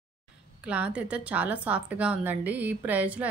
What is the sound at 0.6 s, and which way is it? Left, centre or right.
A woman's voice, centre.